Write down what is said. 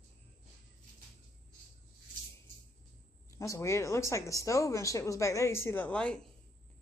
That's weird. It looks like the stove and shit was back there. You see that light?